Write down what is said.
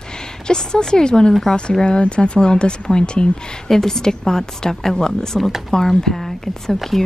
Just still Series 1 of the Crossy Road, so that's a little disappointing. They have the Stikbot stuff. I love this little farm pack. It's so cute.